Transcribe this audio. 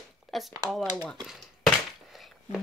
That's all I want.